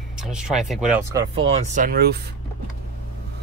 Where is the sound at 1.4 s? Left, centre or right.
Right.